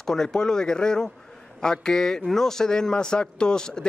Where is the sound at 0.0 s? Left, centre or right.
Centre.